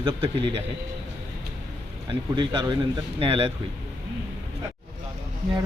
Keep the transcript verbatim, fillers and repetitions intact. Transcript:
जप्त केलेली आहे आणि पुढील कारवाईनंतर न्यायालयात होईल.